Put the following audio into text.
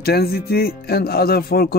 Intensity and other for.